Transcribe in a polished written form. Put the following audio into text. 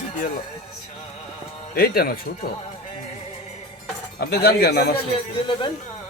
এইটা না ছোট। আপনি যান কেন নামাজ পড়তে?